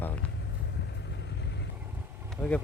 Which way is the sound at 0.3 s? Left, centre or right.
Left.